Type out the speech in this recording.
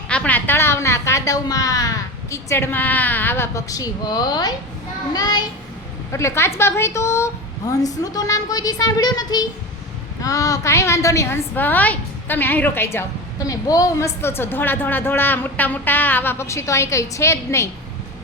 આપણા તળાવના કાદવમાં, કીચડમાં આવા પક્ષી હોય નહીં. એટલે કાચબા ભાઈ તો હંસનું તો નામ કોઈ દી સાંભળ્યું નથી. હા, કાંઈ વાંધો નહીં હંસભાઈ, તમે અહીં રોકાઈ જાઓ. તમે બહુ મસ્ત છો, ધોળા ધોળા ધોળા, મોટા મોટા. આવા પક્ષી તો અહીં કંઈ છે જ નહીં.